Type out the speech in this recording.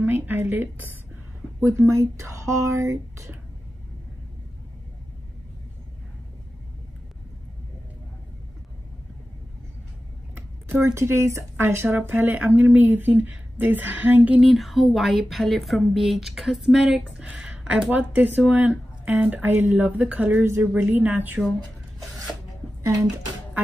My eyelids with my Tarte. So for today's eyeshadow palette, I'm going to be using this Hanging in Hawaii palette from BH Cosmetics. I bought this one and I love the colors. They're really natural and I